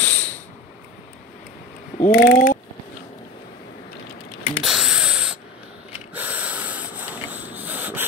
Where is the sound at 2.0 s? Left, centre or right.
Left.